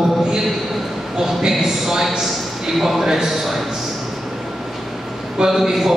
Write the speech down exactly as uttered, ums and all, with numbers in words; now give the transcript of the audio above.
Movido por tensões e contradições. Quando me